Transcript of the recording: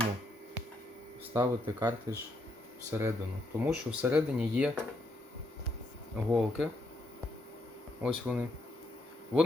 Вставити картридж всередину, тому що всередині є голки. Ось вони.